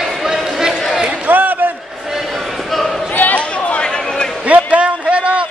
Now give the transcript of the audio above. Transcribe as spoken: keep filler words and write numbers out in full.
Keep driving. Hip down, head up.